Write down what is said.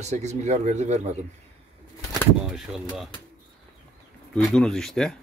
8 milyar verdi, vermedim. Maşallah. Duydunuz işte.